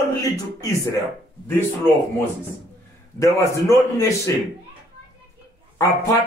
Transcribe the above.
Only to Israel, this law of Moses. There was no nation apart.